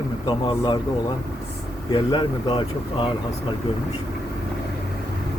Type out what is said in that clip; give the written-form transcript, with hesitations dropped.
Mi, damarlarda olan yerler mi daha çok ağır hasar görmüş?